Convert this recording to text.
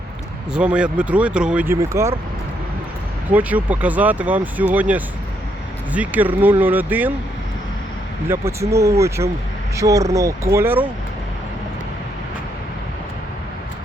З вами я, Дмитро, і торговий дім «Ікар». Хочу показати вам сьогодні Zeekr 001 для поціновувачів чорного кольору.